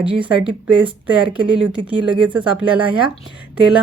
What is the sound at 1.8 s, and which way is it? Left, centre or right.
Speech, centre.